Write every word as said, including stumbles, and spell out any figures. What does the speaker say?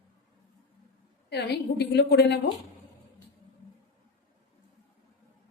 এবার আমি গুটিগুলো করে নেব।